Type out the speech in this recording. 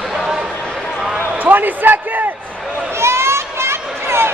20 seconds! Yeah,